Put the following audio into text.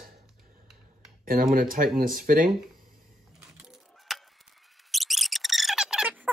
And I'm gonna tighten this fitting.